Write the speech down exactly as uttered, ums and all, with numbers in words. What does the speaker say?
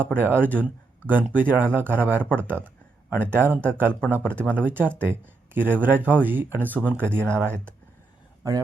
अर्जुन गणपती आणायला घराबाहेर पडतात आणि त्यानंतर कल्पना प्रतिमाला विचारते की रविराज भाऊजी आणि सुमन कधी येणार आहेत. आणि.